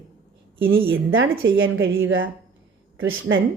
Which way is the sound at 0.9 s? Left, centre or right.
Right.